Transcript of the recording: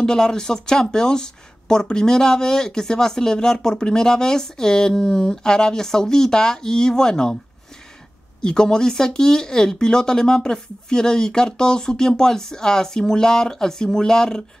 De la Race of Champions por primera vez, que se va a celebrar por primera vez en Arabia Saudita. Y bueno, y como dice aquí, el piloto alemán prefiere dedicar todo su tiempo al simular.